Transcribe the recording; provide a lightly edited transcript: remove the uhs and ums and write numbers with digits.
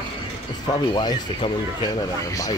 It's probably wise to come into Canada and buy